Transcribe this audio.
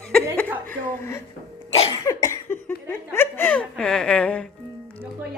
ไม่ได้เจาะจง ไม่ได้เจาะจงนะคะ เออเออ ยกตัว